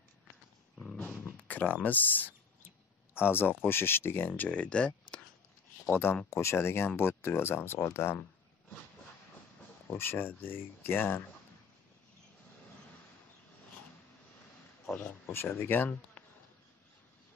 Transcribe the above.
Kiramiz. A'zo qo'shish degan joyda odam qo'shadigan bot deb yozamiz. Odam qo'shadigan.